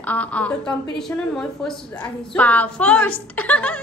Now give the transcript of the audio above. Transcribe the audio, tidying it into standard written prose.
তো কম্পিটিশ্যনত মই ফাৰ্ষ্ট আহিছোঁ। ফাৰ্ষ্ট।